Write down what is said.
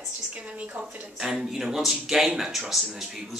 It's just given me confidence. And you know, once you gain that trust in those pupils,